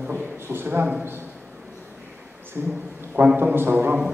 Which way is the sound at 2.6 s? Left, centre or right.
Right.